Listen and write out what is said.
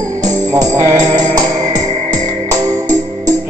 Một hai.